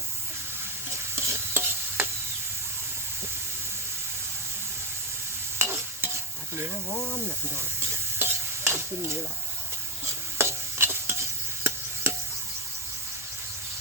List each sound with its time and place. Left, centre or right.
1.1 s stir: right
5.5 s stir: right
8.2 s stir: right
10.3 s stir: right